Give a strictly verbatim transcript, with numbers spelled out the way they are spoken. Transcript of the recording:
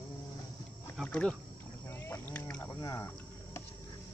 Apa tu? Ada umpan ni nak bengak.